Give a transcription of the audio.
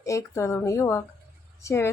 एक तरुण युवक.